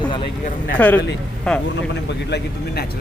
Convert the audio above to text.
झालंय की कारण नॅचरली पूर्णपणे बघितला की तुम्ही नॅचरल.